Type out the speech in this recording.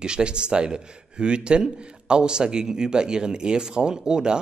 Geschlechtsteile hüten, außer gegenüber ihren Ehefrauen oder